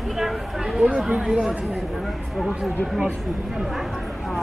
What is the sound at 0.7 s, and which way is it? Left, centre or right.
Speech, right.